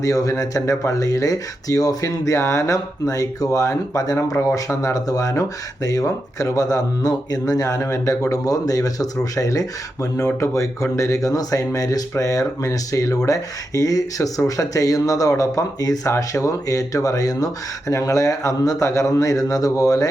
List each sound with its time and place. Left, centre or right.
0.0 s speech: left